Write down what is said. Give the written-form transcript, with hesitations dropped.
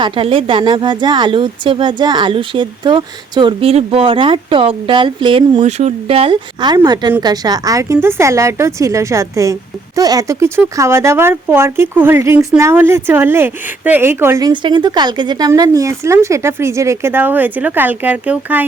কাঁঠালের দানা ভাজা, আলু উচ্ছে ভাজা, আলু সেদ্ধ, চর্বির বড়া, টক ডাল, প্লেন মুসুর ডাল আর মাটন কষা, আর কিন্তু স্যালাডও ছিল সাথে। তো এত কিছু খাওয়া দাওয়ার পর কি কোল্ড ড্রিঙ্কস না হলে চলে? তো এই কোল্ড ড্রিঙ্কসটা কিন্তু কালকে যেটা আমরা নিয়েছিলাম সেটা ফ্রিজে রেখে দেওয়া হয়েছিল, কালকে আর কেউ খায়।